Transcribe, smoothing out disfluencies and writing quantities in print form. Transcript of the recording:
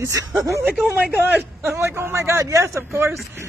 So I'm like, oh my God. I'm like, oh my God, yes, of course.